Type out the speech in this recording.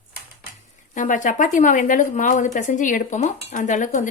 நம்ம சப்பாத்தி மாவு எந்த அளவுக்கு மாவு வந்து பிசைஞ்சு எடுப்போமோ அந்த அளவுக்கு வந்து.